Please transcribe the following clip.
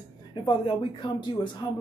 And Father God, we come to you as humble.